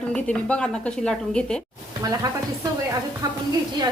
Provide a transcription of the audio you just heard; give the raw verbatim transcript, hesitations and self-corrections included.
लाटून घेते मी. बघा ना कशी लाटून घेते. मला हाताची सवय अशी थापून घ्यायची.